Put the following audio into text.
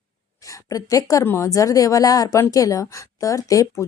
प्रत्येक कर्म जर देवाला अर्पण केलं तर ते.